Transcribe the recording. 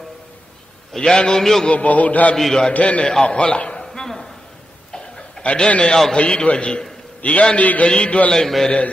ရန်ကုန်မြို့ကို ဗဟုထားပြီးတော့ အထက်နဲ့အောက် ဟုတ်လား၊ အထက်နဲ့အောက် ခရီးထွက်ကြည့်။ ဒီကနေ ခရီးထွက်လိုက်မယ်တဲ့။